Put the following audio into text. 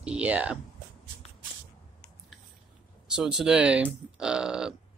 Yeah. So today,